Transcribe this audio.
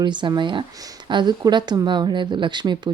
ಸಮಯ ಅದು ಕೂಡ ತುಂಬ ಒಳ್ಳೆಯದು ಲಕ್ಷ್ಮೀ ಪೂಜೆ.